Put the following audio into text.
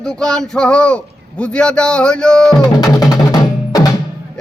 দোকান সহ বুঝিয়া দেওয়া হইল।